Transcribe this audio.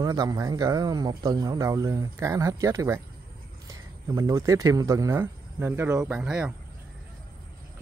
Nó tầm khoảng cỡ một tuần bắt đầu là cá nó hết chết các bạn. Rồi mình nuôi tiếp thêm một tuần nữa nên cá rô các bạn thấy không?